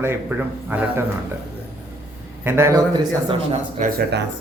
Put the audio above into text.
എപ്പോഴും അലട്ടുന്നുണ്ട്. എന്തായാലും ഒത്തിരി സന്തോഷം രാജേട്ടാ.